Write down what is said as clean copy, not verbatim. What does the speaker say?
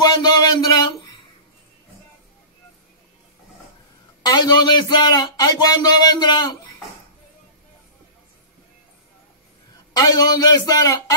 ¿Cuándo vendrá? Ay, ¿dónde estará? Ay, ¿cuándo vendrá? Ay, ¿dónde estará?